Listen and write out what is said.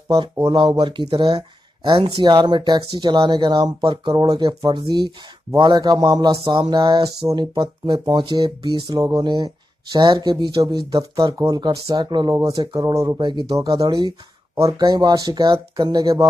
पर ओला उबर की तरह एनसीआर में टैक्सी चलाने के नाम पर करोड़ों के फर्जी वाड़े का मामला सामने आया। सोनीपत में पहुंचे 20 लोगों ने शहर के बीचों बीच दफ्तर खोलकर सैकड़ों लोगों से करोड़ों रुपए की धोखाधड़ी और कई बार शिकायत करने के।